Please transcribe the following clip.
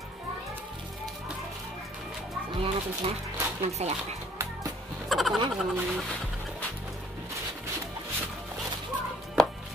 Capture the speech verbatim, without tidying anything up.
So, hayaan natin sila magsaya. So, ito na yung